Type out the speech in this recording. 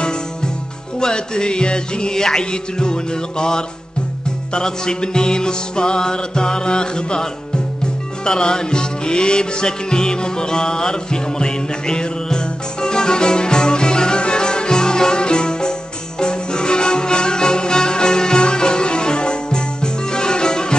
قواته يا جيع يتلون القار، ترى تصيبني نصفار ترى خضار، ترى نشتكي بسكني مضرار في أمري نحير.